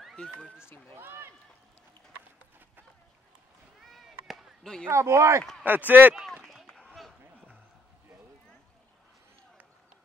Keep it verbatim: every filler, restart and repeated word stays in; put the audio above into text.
His voice just seemed better. Don't you? Ah, boy. That's it.